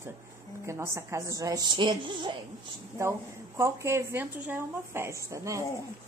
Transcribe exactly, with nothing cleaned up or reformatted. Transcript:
Porque a nossa casa já é cheia de gente. Então, qualquer evento já é uma festa, né? É.